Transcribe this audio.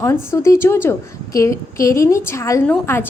અંત સુધી જોજો કે કેરીની છાલનો આજે.